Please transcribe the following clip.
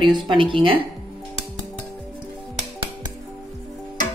Use பண்ணிக்கிங்க.